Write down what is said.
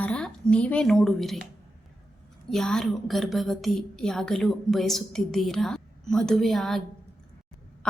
ನೀವೇ ನೋಡುವಿರಿ. ಯಾರು ಗರ್ಭವತಿಯಾಗಲು ಬಯಸುತ್ತಿದ್ದೀರಾ? ಮದುವೆ.